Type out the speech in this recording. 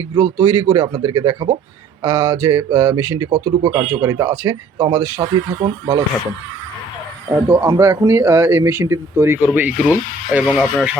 Role তৈরি করে আপনাদেরকে দেখাবো যে মেশিনটি কতটুকু কার্যকারিতা আছে। তো আমাদের সাথেই থাকুন, ভালো থাকুন। তো আমরা এখনই এই মেশিনটিতে তৈরি করব ইগরোল এবং আপনারা।